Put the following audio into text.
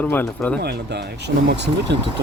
Нормально, правда? Нормально, так. Да. Якщо на максимум витягнути, то.